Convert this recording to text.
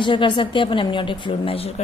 Major कर सकते हैं अपन? Amniotic fluid major कर।